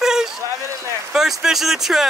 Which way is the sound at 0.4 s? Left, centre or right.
Right.